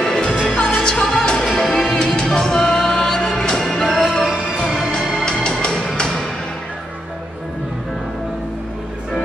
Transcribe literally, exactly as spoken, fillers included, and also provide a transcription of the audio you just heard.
არა ჩავარდი.